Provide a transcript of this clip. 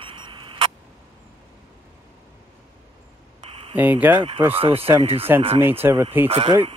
There you go, Bristol 70 centimetre repeater group.